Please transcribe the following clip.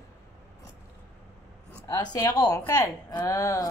Serong kan.